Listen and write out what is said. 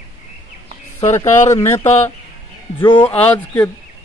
सरकार नेता जो आज के।